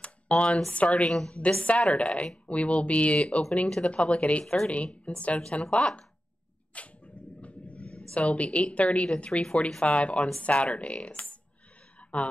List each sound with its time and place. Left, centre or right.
0.0 s a sound: left
0.7 s a woman's voice: left
3.6 s speech: centre
3.9 s a woman's voice: left
6.7 s a sound: left
8.1 s a woman's voice: left
9.8 s a woman's voice: left